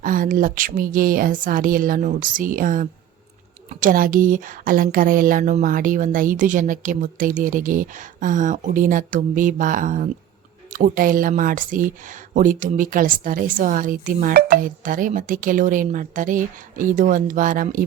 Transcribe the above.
ಲಕ್ಷ್ಮಿಗೆ ಸಾರಿ ಎಲ್ಲನೂ ಉಡಿಸಿ, ಚೆನ್ನಾಗಿ ಅಲಂಕಾರ ಎಲ್ಲನೂ ಮಾಡಿ, ಒಂದು 5 ಜನಕ್ಕೆ ಮುತ್ತೈದೆಯರಿಗೆ ಉಡಿನ ತುಂಬಿ ಊಟ ಎಲ್ಲ ಮಾಡಿಸಿ ಉಡಿ ತುಂಬಿ ಕಳಿಸ್ತಾರೆ. ಸೊ ಆ ರೀತಿ ಮಾಡ್ತಾ ಇರ್ತಾರೆ. ಮತ್ತು ಕೆಲವ್ರು ಏನು ಮಾಡ್ತಾರೆ, ಇದು ಒಂದು ವಾರ.